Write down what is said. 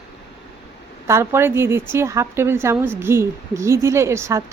তারপরে দিয়ে দিচ্ছি হাফ টেবিল চামচ ঘি। ঘি দিলে এর স্বাদটা